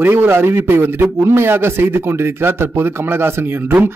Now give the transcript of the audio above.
ஒரே ஒரு அறிவிப்பை வந்துட்டு உண்மையாக செய்து கொண்டிருக்கிறார் தற்போது கமலஹாசன் என்றும்.